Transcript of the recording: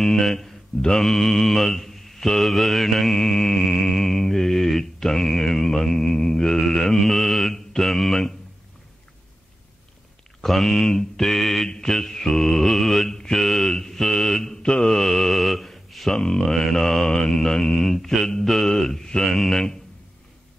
Dhammassavanam etam mangalamuttamam. Khante cha suvacha satta samananam cha dasanam.